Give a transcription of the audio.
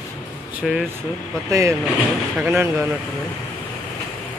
Chairs కొత్త second hand కానట్టున్నాయి.